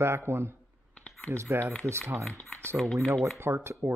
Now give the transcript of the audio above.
Back one is bad at this time. So we know what part to order.